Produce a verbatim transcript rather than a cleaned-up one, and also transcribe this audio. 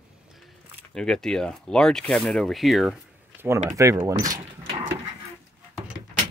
We've got the uh, large cabinet over here. It's one of my favorite ones.